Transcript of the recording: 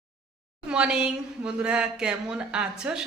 Morning বন্ধুরা, কেমন আছো?